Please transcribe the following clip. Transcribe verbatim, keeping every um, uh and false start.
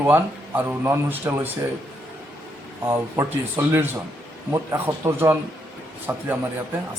One আৰু নন hostel হৈছে forty চল্লিছজন। মুঠ এসত্তৰজন ছাত্ৰী আমাৰ ইয়াতে আছে।